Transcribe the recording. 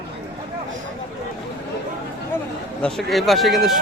দর্শক, এই পাশে কিন্তু।